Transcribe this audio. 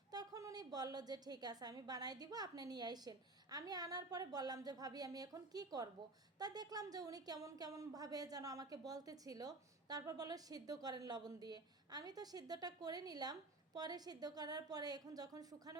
তখন উনি বলল যে ঠিক আছে, আমি বানাই দিব, আপনি নিয়ে আইসেন। আমি আনার পরে বললাম যে ভাবি, আমি এখন কি করব। তা দেখলাম যে উনি কেমন কেমনভাবে যেন আমাকে বলতেছিল। তারপর বললো সিদ্ধ করেন লবণ দিয়ে। আমি তো সিদ্ধটা করে নিলাম। পরে সিদ্ধ করার পরে এখন যখন শুকানো।